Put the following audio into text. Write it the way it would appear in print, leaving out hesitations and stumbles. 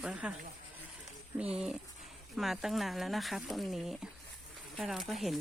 แล้วค่ะ มี มาตั้งนานแล้วนะคะต้นนี้ แล้วเราก็เห็น